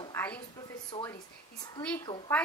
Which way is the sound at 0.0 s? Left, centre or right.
Centre.